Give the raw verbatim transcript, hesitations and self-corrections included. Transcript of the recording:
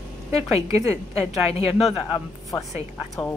They're quite good at, at drying hair, not that I'm fussy at all.